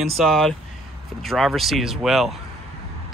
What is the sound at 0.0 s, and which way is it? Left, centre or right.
Speech, centre.